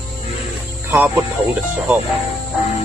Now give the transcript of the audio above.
它不同的时候。